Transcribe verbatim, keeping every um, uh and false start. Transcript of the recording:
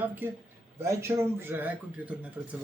Вечором вже комп'ютер не працював.